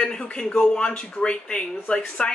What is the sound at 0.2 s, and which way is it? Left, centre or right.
Speech, centre.